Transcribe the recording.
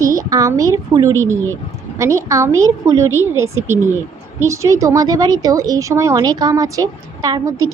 আমের ফুলুরি নিয়ে, মানে আমের ফুলুরির রেসিপি নিয়ে। নিশ্চয়ই তোমাদের বাড়িতেও এই সময় অনেক আম আছে, তার মধ্যে।